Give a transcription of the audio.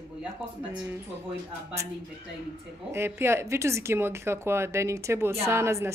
Yako so that to avoid burning the dining table. Eh, pia vitu zikimwagika kwa dining table sana zina.